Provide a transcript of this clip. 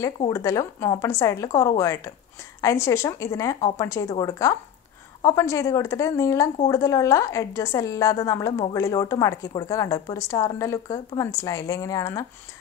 കൂടുതലും ഓപ്പൺ സൈഡിൽ കുറവുമായിട്ട്. അതിനുശേഷം ഇതിനെ ഓപ്പൺ ചെയ്ത് കൊടുക്കാം. ഓപ്പൺ ചെയ്ത് കൊടുത്തിട്ട് നീളം കൂടുതലുള്ള എഡ്ജസ് എല്ലാതും നമ്മൾ മുകളിലോട്ട് മടക്കി കൊടുക്കുക. കണ്ടോ, ഇപ്പോൾ ഒരു സ്റ്റാറിന്റെ ലുക്ക് ഇപ്പോൾ മനസ്സിലായില്ലേ എങ്ങനെയാണെന്ന്.